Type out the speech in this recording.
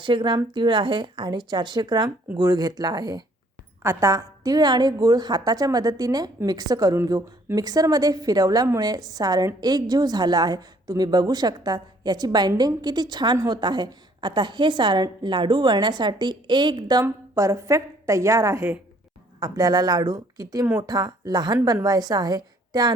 400 ग्राम तीळ आहे आणि 400 ग्राम गूळ घेतला आहे. आता तीळ आणि गूळ हाताच्या मदतीने मिक्स करून घेऊ. मिक्सरमध्ये फिरवल्यामुळे सारण एकजीव झालं आहे. तुम्ही बघू शकता याची बाइंडिंग किती छान होत आहे. आता हे सारण लाडू वळण्यासाठी एकदम परफेक्ट तयार आहे. आपल्याला लाडू किती मोठा लहान बनवायचा आहे त्या.